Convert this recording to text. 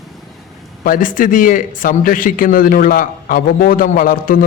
പരിസ്ഥിതിയെ സംരക്ഷിക്കുന്നതിനുള്ള അവബോധം വളർത്തുന്ന.